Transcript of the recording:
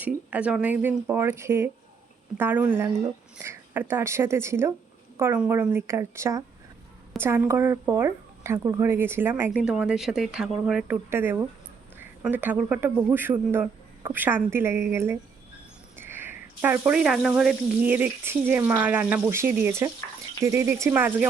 আজ অনেক দিন পর খেয়ে দারুণ লাগলো। আর তার সাথে ছিল গরম গরম লিকার চা। চান করার পর ঠাকুর ঘরে গেছিলাম। একদিন তোমাদের সাথে এই ঠাকুর ঘরের ট্যুরটা দেবো। আমাদের ঠাকুর ঘরটা বহু সুন্দর, খুব শান্তি লাগে গেলে। তারপরেই রান্নাঘরে গিয়ে দেখছি যে মা রান্না বসিয়ে দিয়েছে। যেতেই দেখছি মা আজকে।